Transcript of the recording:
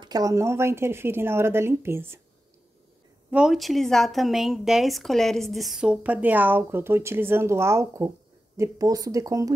Porque ela não vai interferir na hora da limpeza. Vou utilizar também 10 colheres de sopa de álcool. Eu tô utilizando álcool de poço de combustível.